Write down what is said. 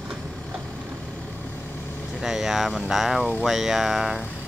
Trước đây mình đã quay.